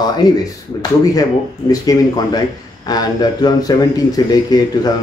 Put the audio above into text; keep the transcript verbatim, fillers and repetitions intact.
Anyways, जो भी है वो, just came in contact and two thousand seventeen से लेके।